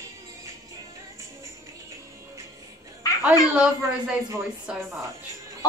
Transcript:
I love Rosé's voice so much.